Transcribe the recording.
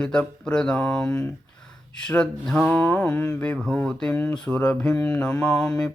हितप्रदां श्रद्धां विभूतिं सुरभिं नमामि।